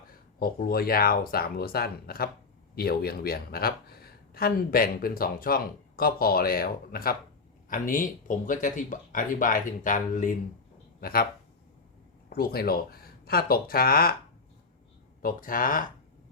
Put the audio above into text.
6 รัวยาว 3 รัวสั้นนะครับ เอี่ยวเวียงเวียงนะครับ ท่านแบ่งเป็น 2 ช่องก็พอแล้วนะครับ อันนี้ผมก็จะอธิบายถึงการลินนะครับ ลูกไฮโล ถ้าตกช้า ตกช้า